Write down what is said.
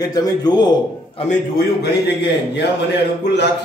કે તમે જુઓ, અમે જોયું ઘણી જગ્યાએ, જ્યાં મને અનુકૂળ લાગશે.